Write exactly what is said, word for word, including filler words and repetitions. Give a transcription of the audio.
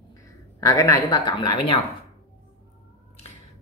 À, cái này chúng ta cộng lại với nhau.